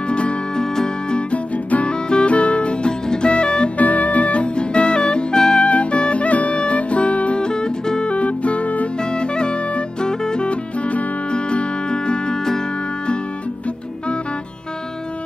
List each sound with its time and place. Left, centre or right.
0.1 s music: left
0.6 s music: left
1.3 s music: left
1.9 s music: left
3.7 s music: left
5.6 s music: left
7.3 s music: left
8.1 s music: left
9.1 s music: left
10.5 s music: left
11.3 s music: left